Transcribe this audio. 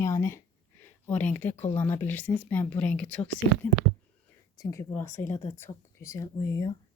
Yani o renkte kullanabilirsiniz. Ben bu rengi çok sevdim. Çünkü burasıyla da çok güzel uyuyor.